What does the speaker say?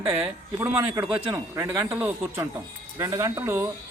అంటే ఇప్పుడు మనం ఇక్కడికి వచ్చినాం, 2 గంటలు కూర్చుంటాం. 2 గంటలు.